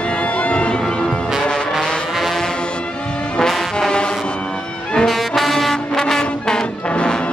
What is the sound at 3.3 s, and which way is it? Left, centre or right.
Music, centre.